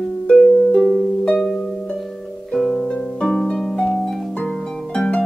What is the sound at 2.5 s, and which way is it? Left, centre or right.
Harp, centre.